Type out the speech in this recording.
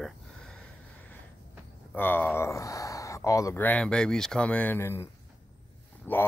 All the grandbabies coming and